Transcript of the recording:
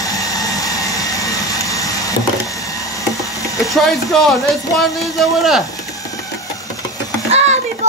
The train's gone. There's one, there's a winner.